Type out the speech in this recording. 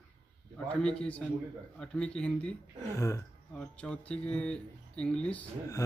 आठवीं की हिंदी और चौथी की इंग्लिश।